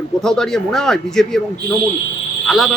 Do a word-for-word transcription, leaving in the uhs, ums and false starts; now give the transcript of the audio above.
কোথাও দাঁড়িয়ে মনে হয় বিজেপি এবং তৃণমূল আলাদা।